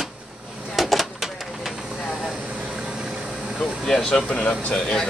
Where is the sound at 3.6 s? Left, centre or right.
Centre.